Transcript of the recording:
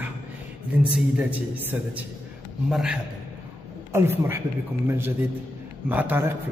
إذن سيداتي سادتي، مرحبا وألف مرحبا بكم من جديد مع طريق.